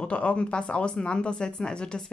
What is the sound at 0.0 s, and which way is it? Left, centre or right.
Speech, left.